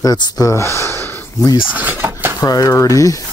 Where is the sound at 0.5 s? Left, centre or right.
Left.